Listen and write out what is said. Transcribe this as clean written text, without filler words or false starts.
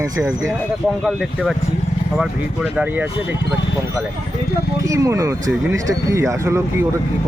এসে আজকে একটা কঙ্কাল দেখতে পাচ্ছি, সবার ভিড় করে দাঁড়িয়ে আছে, দেখতে পাচ্ছি কঙ্কালে। কি মনে হচ্ছে জিনিসটা কি আসলে, কি ওটা কি?